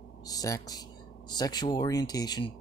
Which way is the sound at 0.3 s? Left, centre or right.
Centre.